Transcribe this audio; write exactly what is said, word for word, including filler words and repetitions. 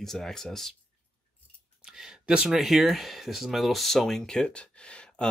Ease of access. This one right here, this is my little sewing kit.